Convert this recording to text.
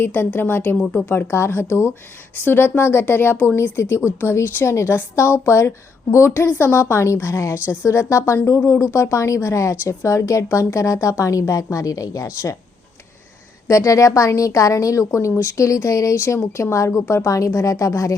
તંત્ર માટે મોટો પડકાર હતો. સુરતમાં ગટરિયા પૂરની સ્થિતિ ઉદ્ભવી છે અને રસ્તાઓ પર ગોઠણસમા પાણી ભરાયા છે. સુરતના પંડોળ રોડ ઉપર પાણી ભરાયા છે. ફ્લડ ગેટ બંધ કરાતા પાણી બેક મારી રહ્યા છે. ગટરિયા પાણીને કારણે લોકોની મુશ્કેલી થઈ રહી છે. મુખ્ય માર્ગ ઉપર પાણી ભરાતા ભારે